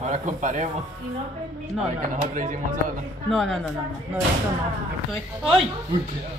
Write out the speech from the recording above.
Ahora comparemos. No, no, que nosotros hicimos solos. No, no, no, no, no, no, esto no. Esto es. ¡Ay!